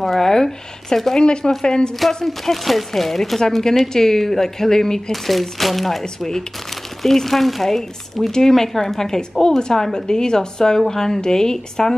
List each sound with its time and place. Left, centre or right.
0.0 s speech: centre
1.2 s a woman's voice: left
2.0 s speech: centre
5.1 s a woman's voice: centre